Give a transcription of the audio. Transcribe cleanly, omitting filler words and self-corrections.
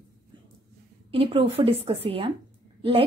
ഇനി proof discuss ചെയ്യാം. Let